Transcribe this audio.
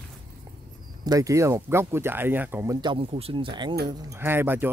Đây chỉ là một góc của trại nha, còn bên trong khu sinh sản nữa, hai ba chỗ.